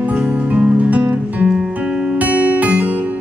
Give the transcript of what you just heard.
(no speech)